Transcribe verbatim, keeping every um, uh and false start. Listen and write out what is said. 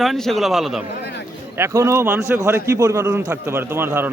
হয়নি সেগুলো ভালো দাম। এখনো মানুষের ঘরে কি পরিমাণ রসুন থাকতে পারে তোমার ধারণা?